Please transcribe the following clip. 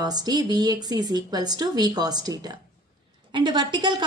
Velocity Vx is equals to V cos theta. And vertical.